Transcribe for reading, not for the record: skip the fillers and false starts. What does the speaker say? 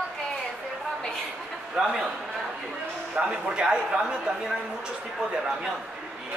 Que es el ramen. Ramyeon. Okay. Ramyeon, porque hay ramyeon también, hay muchos tipos de ramyeon. Y